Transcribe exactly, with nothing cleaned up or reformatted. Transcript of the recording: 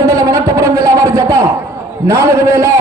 మండలం అనంతపురం జిల్లా వారి జత నాలుగు వేల.